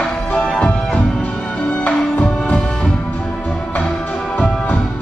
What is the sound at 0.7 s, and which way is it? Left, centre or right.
Music, left.